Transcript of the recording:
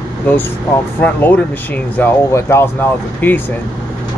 Those front loader machines are over $1,000 a piece, and